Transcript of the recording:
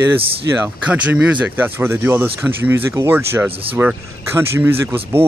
It is, you know, country music. That's where they do all those country music award shows. This is where country music was born.